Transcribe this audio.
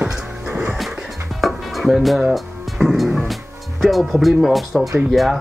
Men der, hvor problemet opstår, det er jer.